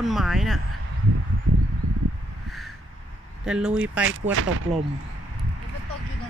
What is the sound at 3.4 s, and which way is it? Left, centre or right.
Speech, centre.